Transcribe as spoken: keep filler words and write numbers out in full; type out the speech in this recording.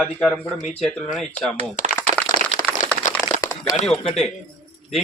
అధికారం కూడా మీ చేతుల్లోనే ఇచ్చాము. కానీ ఒక్కటే.